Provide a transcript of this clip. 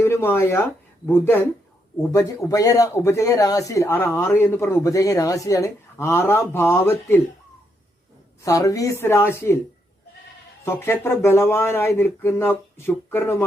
മായ ബുധൻ ഉപജയ രാശിയിൽ, 6 എന്ന് പറഞ്ഞ ഉപജയ രാശിയാണ്. ആറാം ഭാവത്തിൽ സർവീസ് രാശിയിൽ സ്വക്ഷേത്ര ബലവാനായി നിൽക്കുന്ന ശുക്രനുമായി.